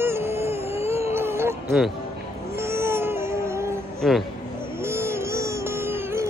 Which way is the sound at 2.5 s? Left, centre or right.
Centre.